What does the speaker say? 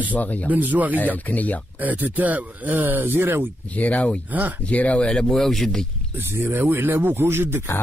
زواغيه. بن زواغيه. الكنية. تتا زيراوي. زيراوي. ها. زيراوي على بويا وجدي. زيراوي على أبوك وجدك.